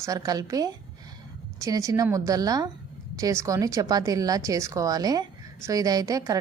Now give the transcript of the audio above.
ఒకసారి కలిపి చిన్న చిన్న ముద్దల్లా చేసుకొని చపాతీల్లా చేసుకోవాలి. సో ఇదైతే కరెక్ట్.